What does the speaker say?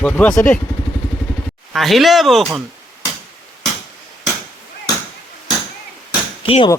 গধুৰ আছে দেই। আহিলে বৰষুণ। কি হ'ব?